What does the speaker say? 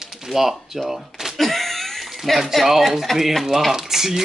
Locked, y'all. My jaw was being locked.